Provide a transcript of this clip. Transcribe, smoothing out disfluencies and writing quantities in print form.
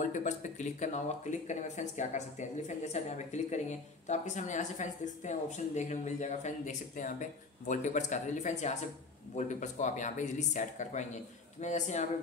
Wallpapers पे click करना होगा। क्लिक करने में फ्रेंड्स क्या कर सकते हैं, चलिए फ्रेंड्स जैसे आप यहाँ पे क्लिक करेंगे तो आपके सामने यहाँ से फ्रेंड्स देख सकते हैं ऑप्शन देखने को मिल जाएगा। फ्रेंड्स देख सकते हैं यहाँ पे वॉलपेपर्स का। चलिए फ्रेंड्स यहाँ से वॉलपेपर्स को आप यहाँ पे इजीली सेट कर पाएंगे। तो मैं जैसे यहाँ पे